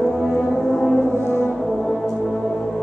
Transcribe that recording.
(no speech)